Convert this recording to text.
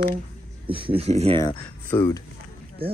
Yeah, food.